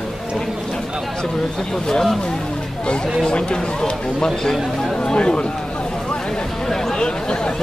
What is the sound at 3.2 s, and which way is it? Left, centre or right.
Speech, left.